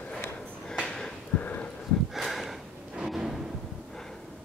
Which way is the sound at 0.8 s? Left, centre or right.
Centre.